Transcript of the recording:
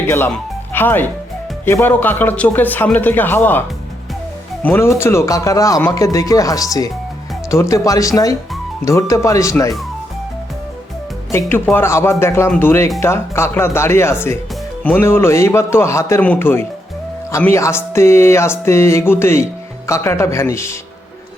গেলাম। হাই, এবারও কাঁকড়ার চোখের সামনে থেকে হাওয়া। মনে হচ্ছিল কাকারা আমাকে দেখে হাসছে, ধরতে পারিস নাই, ধরতে পারিস নাই। একটু পর আবার দেখলাম দূরে একটা কাঁকড়া দাঁড়িয়ে আছে। মনে হলো এইবার তো হাতের মুঠোয়। আমি আস্তে আস্তে এগুতেই কাঁকড়াটা ভ্যানিশ।